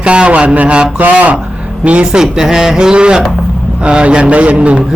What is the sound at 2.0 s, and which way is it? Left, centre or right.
A man's voice, centre.